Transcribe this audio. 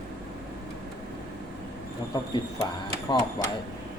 แล้วก็ปิดฝาครอบไว้